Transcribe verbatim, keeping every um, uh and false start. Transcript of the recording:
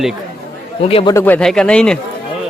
હું કે બટુકભાઈ, થાય કે નહીં ને?